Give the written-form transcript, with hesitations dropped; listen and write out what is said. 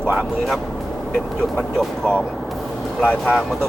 ขวามือครับ เป็นจุดบรรจบของ ปลายทางมอเตอร์